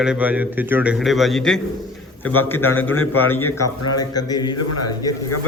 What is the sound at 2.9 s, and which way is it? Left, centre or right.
Speech, left.